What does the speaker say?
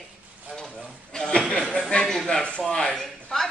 I don't know. Maybe about 5.